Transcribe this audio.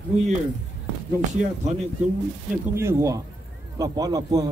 New Year, zoo siab thov nej tub yeej koob yeej huam los pov los puag.